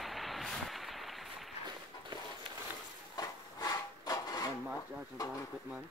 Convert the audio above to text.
Man, Mass George nuh gone up yet, man.